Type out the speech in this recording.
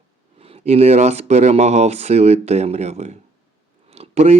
і не раз перемагав сили темряви.